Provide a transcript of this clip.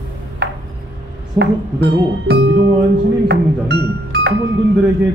소속 부대로 이동한 신임 수문장이 수문군들에게.